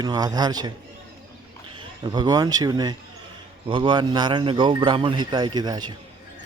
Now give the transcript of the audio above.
આધાર છે. ભગવાન શિવને ભગવાન નારાયણને ગૌ બ્રાહ્મણ હિતાય કીધા છે.